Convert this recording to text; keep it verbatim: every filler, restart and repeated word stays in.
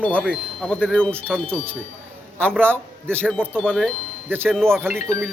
ভাবে আমাদের এই অনুষ্ঠান চলছে। আমরা দেশের বর্তমানে দেশের নোয়াখালী, কুমিল্লা।